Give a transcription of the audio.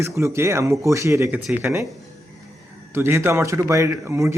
পিসগুলোকে আম্মু কষিয়ে রেখেছে এখানে। তো যেহেতু আমার ছোটো ভাইয়ের মুরগি।